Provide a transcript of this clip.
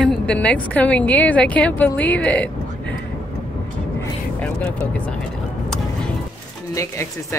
In the next coming years, I can't believe it. And I'm gonna focus on her now. Nick exercise.